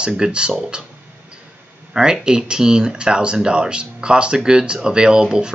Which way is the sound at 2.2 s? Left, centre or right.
Centre.